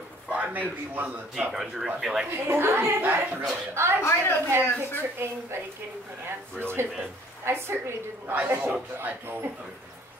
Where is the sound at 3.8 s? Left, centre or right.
Right.